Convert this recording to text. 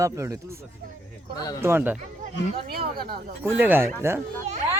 Upload হইতেছে। তোমারটা কোন জায়গায় এটা?